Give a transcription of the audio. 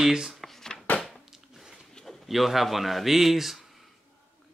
You'll have one of these.